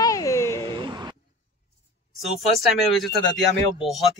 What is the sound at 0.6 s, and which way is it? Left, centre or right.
Speech, centre.